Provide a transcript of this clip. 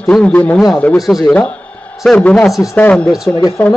Indemoniato questa sera. Serve un assist a Henderson che fa un